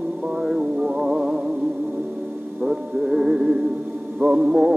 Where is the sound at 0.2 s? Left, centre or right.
Centre.